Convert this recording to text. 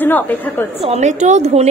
জন্য অপেক্ষা করছি। টমেটো, ধনে।